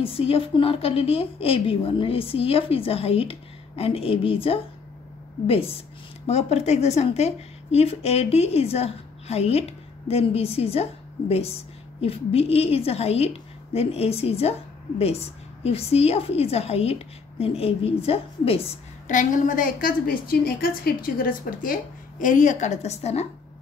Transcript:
CF कुणावर काढलेली आहे? ABवर. म्हणजे CF is a height and AB is a base. मग परत एकदा सांगते, if AD is a height, then BC is a base. If BE is a height, then AC is a base. If CF is a height, then AB is a base. ट्रायंगलमध्ये एकाच बेसची आणि एकाच हाईटची गरज पडते area काढत असताना.